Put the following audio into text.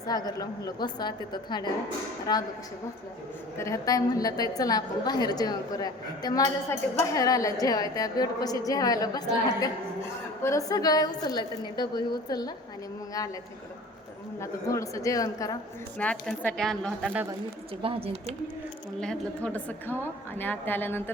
सागरला म्हणलं बसा तिथं थोड्या वेळ, राधू कसे बसला. तर ह्या ताई म्हणल्या, ताई चला आपण बाहेर जेवण करूया. त्या माझ्यासाठी बाहेर आल्या जेवाय, त्या बेडपाशी जेवायला बसल्या होत्या. परत सगळं उचललं त्यांनी, डबंही उचललं आणि मग आल्या तिकडं. तर म्हणलं आता थोडंसं जेवण करा. मी आत्यांसाठी आणला होता डबा, मेथीची भाजी आणि ते. म्हणलं ह्यातलं थोडंसं खावं आणि आत्या आल्यानंतर.